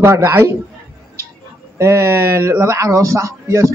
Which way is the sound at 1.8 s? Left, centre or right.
Right.